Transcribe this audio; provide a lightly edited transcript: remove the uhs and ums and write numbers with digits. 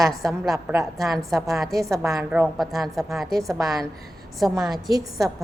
สำหรับประธานสภาเทศบาล รองประธานสภาเทศบาล สมาชิกสภ